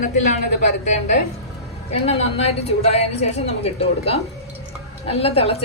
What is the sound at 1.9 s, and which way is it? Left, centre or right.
A woman's voice, left.